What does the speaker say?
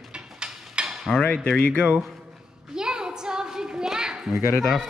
All right, there you go. Yeah, it's off the ground. We got it off.